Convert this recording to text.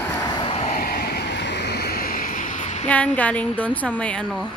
Yan, galing doon sa may ano,